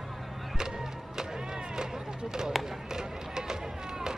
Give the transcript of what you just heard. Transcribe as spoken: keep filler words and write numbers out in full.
ちょっとあれ。